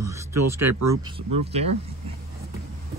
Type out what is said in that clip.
Steel escape roof there.